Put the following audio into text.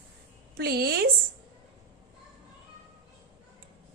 Please.